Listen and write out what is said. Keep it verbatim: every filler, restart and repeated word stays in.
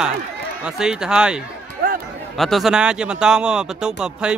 បាទស៊ីទៅហើយបាទទស្សនាជាបន្តមកបន្ទុកម្ភៃ។